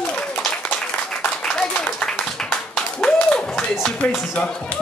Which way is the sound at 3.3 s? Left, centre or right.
Centre.